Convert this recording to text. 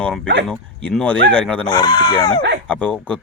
ഓർമ്മിപ്പിക്കുന്നു. ഇന്നും അതേ കാര്യങ്ങൾ തന്നെ ഓർമ്മിപ്പിക്കുകയാണ്. അപ്പോൾ.